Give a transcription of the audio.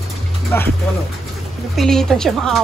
Ano? Napilitan siya mga.